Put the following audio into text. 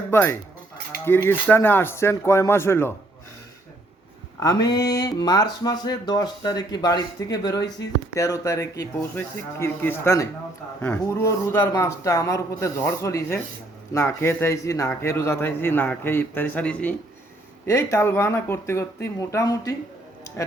ভাই, কিরগিজস্তানে আসছেন কয় মাস হইলো? আমি মার্চ মাসে 10 তারিখে বাড়ির থেকে বেরোইছি, 13 তারিখে পৌঁছেছি কিরগিজস্তানে। পুরো রোজার মাসটা আমার উপরে ঝড় চলিছে, না খেয়ে থাইছি, না খেয়ে রোজা থাইছি, না খেয়ে ইফতারি সারিছি। এই তাল বাহানা করতে করতে মোটামুটি।